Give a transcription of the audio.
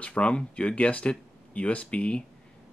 From, you guessed it, USB.